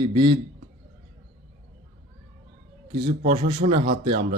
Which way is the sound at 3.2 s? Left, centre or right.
Centre.